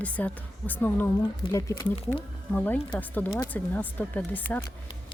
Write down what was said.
В основному для пікніку маленька 120 на 150.